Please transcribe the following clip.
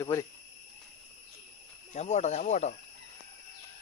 പോര്. ഞാൻ പോവാട്ടോ, ഞാൻ പോവാട്ടോ.